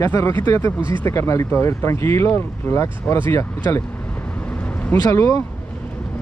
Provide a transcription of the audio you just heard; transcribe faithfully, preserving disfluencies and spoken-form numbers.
Ya hasta rojito ya te pusiste, carnalito. A ver, tranquilo, relax. Ahora sí ya, échale. Un saludo.